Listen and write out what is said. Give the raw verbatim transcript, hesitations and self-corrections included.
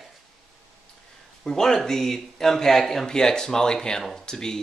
We wanted the M PAC M P X MOLLE panel to be